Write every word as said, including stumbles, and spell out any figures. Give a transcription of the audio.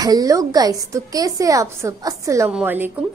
Hello guys, तो कैसे आप सब? अस्सलाम वालेकुम।